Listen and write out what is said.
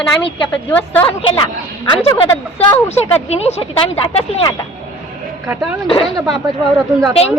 पण आम्ही इतक्या दिवस सहन केला, आमच्या आता सहन होऊ शकत बी नाही. शेतीत आम्ही जातच नाही आता. खटाळ म्हणजे त्यांच्या बापाच्या वावरातून जातो आम्ही.